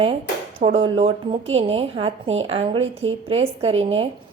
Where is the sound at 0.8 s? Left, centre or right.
Right.